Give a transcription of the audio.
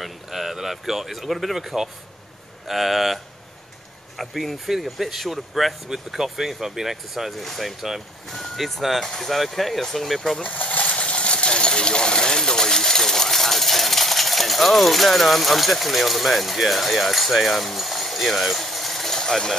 That I've got is I've got a bit of a cough. I've been feeling a bit short of breath with the coughing if I've been exercising at the same time. Is that okay? That's not going to be a problem? Depends, are you on the mend or are you still like out of 10? 10? Oh, no, I'm definitely on the mend, yeah, I'd say I'm, you know, I don't know.